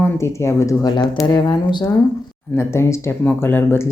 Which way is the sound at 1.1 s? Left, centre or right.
Left.